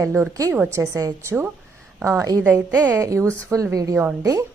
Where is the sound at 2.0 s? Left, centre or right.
Right.